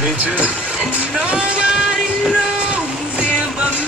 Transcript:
Me too. And nobody knows it but